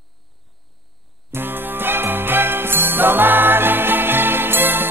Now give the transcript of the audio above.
Domani.